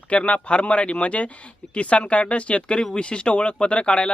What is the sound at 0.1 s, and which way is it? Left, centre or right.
Speech, left.